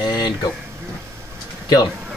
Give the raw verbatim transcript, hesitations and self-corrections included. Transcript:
And go. Kill him.